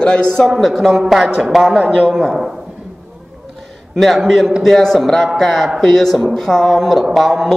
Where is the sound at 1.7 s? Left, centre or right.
Centre.